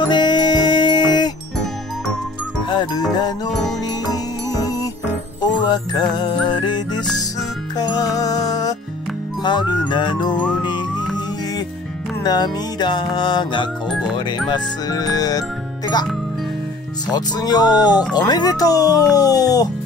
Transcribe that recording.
ね。春なのにお別れですか。春なのに涙がこぼれます。ってか、卒業おめでとう。